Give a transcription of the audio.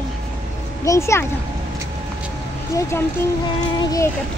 यहीं से आ जाओ। ये जंपिंग है, ये।